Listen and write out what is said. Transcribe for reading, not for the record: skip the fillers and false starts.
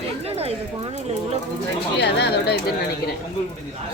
என்னடா இது பானையில் இவ்வளோ? ஆக்சுவலி அதான் அதோட இதுன்னு நினைக்கிறேன்.